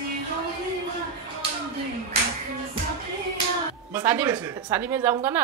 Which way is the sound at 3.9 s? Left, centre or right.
Centre.